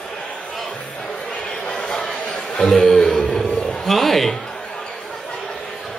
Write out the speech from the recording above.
Hello. Hi.